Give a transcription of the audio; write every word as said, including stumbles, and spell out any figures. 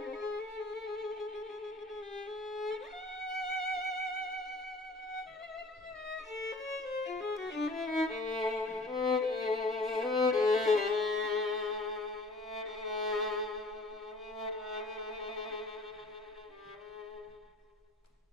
(no speech)